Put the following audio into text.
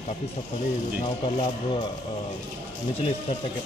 काफ़ी सफल है, योजनाओं का लाभ निचले स्तर तक।